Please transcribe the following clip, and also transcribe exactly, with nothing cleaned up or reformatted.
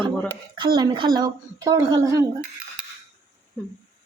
बरं. खाल्ला मी, खाल्ला हो. केवढं खाल्लं सांगू का? हं.